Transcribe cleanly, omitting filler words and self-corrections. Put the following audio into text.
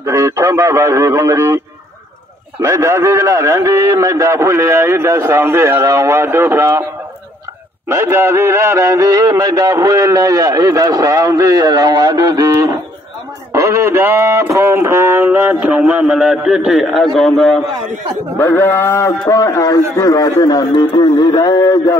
သရေ ထွန်းပါပါစေကုန်သတည်း။ မေတ္တာသီလရန္တိ မေတ္တာဖွင့်လျက် ဣတဆောင်သည့်အရောင်ဝါတို့ဖြင့် မေတ္တာသီလရန္တိ မေတ္တာဖွင့်လျက် ဣတဆောင်သည့်အရောင်ဝါတို့သည် ဘုဒ္ဓဖုံဖုံလာထုံမမလာတိတိအကုန်သော ပဇာကွမ်းအိုင်ရှိပါတဲ့နာမိတင်နေတိုင်းကြ